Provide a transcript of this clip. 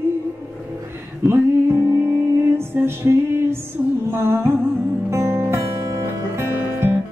Мы сошли с ума.